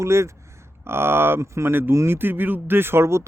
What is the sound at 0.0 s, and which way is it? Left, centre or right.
Speech, right.